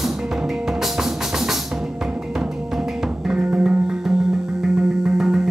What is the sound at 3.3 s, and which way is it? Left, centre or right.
Music, centre.